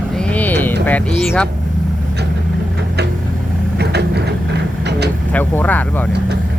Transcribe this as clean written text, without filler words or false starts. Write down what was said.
นี่ 8E ครับ แถวโคราชหรือเปล่าเนี่ย